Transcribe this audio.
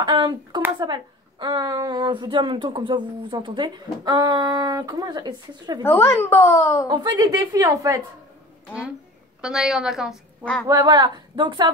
Comment ça s'appelle? Je vous dis en même temps comme ça vous vous entendez. Comment c'est ce que j'avais dit? Rainbow. On fait des défis en fait. Pendant les grandes vacances. Ouais, voilà. Donc ça.